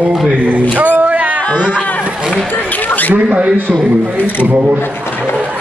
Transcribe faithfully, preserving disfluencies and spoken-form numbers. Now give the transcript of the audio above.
De... Hola. A ver, a ver, deja eso, güey, por favor.